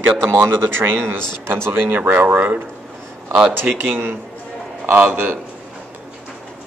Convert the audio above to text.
Get them onto the train, and this is Pennsylvania Railroad, taking the